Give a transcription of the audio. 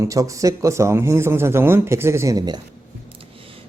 적색거성, 행성산성은 백색거성이 됩니다.